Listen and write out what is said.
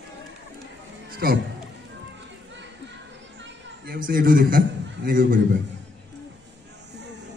Stop. ইয়াৰ পিছত এইটো দেখা, এনেকৈ কৰিবা।